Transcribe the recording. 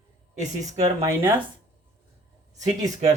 AC square minus CD square.